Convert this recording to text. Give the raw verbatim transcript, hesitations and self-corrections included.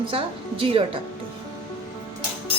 चमचा जिरं टाकते.